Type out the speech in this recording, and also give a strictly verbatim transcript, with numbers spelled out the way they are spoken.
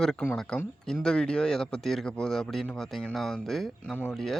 அனைவருக்கும் வணக்கம். இந்த வீடியோ எதை பற்றி இருக்க போகுது அப்படின்னு பார்த்தீங்கன்னா வந்து நம்மளுடைய.